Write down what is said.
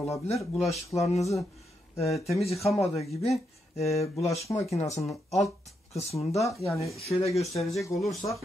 Olabilir. Bulaşıklarınızı temiz yıkamadığı gibi bulaşık makinesinin alt kısmında, yani şöyle gösterecek olursak.